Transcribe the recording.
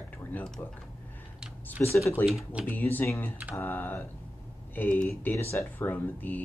Or notebook. Specifically, we'll be using a dataset from the